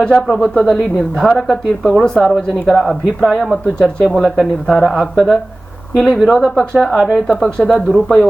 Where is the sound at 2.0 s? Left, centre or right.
Centre.